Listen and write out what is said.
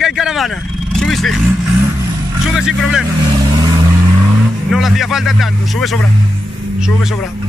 Hay caravana, subís fijo. Sube sin problema. No le hacía falta tanto, sube sobrado. Sube sobrado.